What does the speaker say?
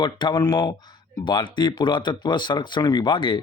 58માં ભારતીય પુરાતત્વ સંરક્ષણ વિભાગે.